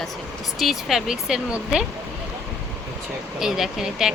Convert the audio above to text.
আছে স্টিচ ফ্যাব্রিক্সের মধ্যে। এই দেখেন, এটা।